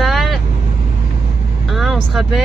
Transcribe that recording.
Hein, on se rappelle.